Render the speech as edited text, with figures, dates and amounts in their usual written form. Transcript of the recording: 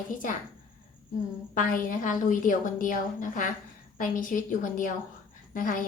ที่จะ ไปนะคะลุยเดี่ยวคนเดียวนะคะ ไปมีชีวิตอยู่คนเดียวนะคะ